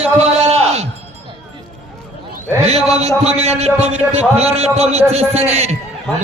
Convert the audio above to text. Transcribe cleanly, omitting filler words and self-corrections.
వేగవంతమైనటువంటి పోరాటం చేస్తేనే.